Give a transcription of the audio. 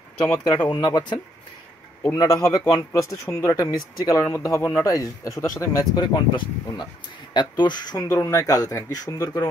চমৎকার একটা ওড়না পাচ্ছেন। ওড়নাটা হবে কন্ট্রাস্টে, সুন্দর একটা মিষ্টি কালারের মধ্যে হবে ওড়নাটা, এই সুতার সাথে ম্যাচ করে কন্ট্রাস্ট ওড়না। এত সুন্দর ওড়নায় কাজ দেখেন কি সুন্দর করে।